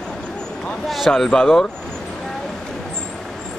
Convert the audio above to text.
Salvador.